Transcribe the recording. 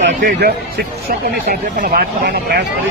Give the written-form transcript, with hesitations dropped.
સાથે જ શિક્ષકોની સાથે પણ વાત કરવાનો પ્રયાસ કરીશું.